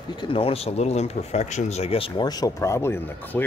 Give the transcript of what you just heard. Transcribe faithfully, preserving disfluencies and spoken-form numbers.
You can notice a little imperfections, I guess more so probably in the clear.